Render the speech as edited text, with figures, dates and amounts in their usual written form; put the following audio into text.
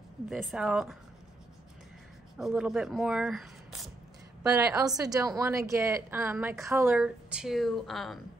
This out a little bit more. But I also don't want to get my color too